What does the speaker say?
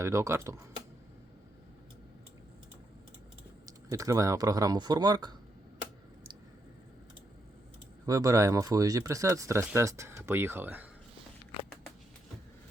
Відеокарту. Відкриваємо програму Furmark. Вибираємо Full HD preset, стрес-тест, поїхали.